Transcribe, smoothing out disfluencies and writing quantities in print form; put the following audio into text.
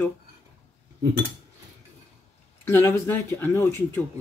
Но она, вы знаете, она очень теплая.